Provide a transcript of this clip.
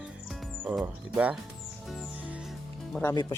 Oh, di ba? Marami pa.